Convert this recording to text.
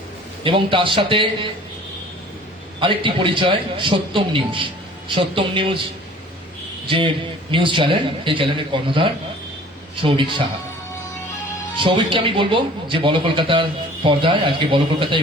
এবং তার সাথে আরেকটি পরিচয়, সত্যম নিউজ। সত্যম নিউজ যে নিউজ চ্যানেল, এই চ্যানেলের কর্ণধার সৌভিক সাহা। সৌভিককে আমি বলবো যে বলো কলকাতার পর্দায় আজকে বলো কলকাতায়।